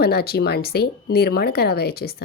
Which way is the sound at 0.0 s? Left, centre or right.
Left.